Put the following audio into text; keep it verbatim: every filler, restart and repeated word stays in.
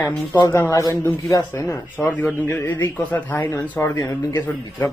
तल जान लाग्यो भने डुङ्कीबास होइन, सर्दीबाट डुङ्की। यदि कसैलाई थाहा छैन भने सर्दी भनेको डुङ्कीबासबाट भित्र।